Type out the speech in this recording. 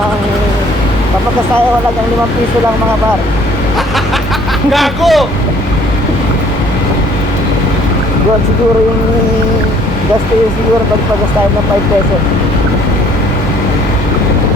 Papagas tayo halagang 5 piso lang, mga par. Gago! Good siguro yung gasto yun siguro pag pagas tayo ng 5 pesos.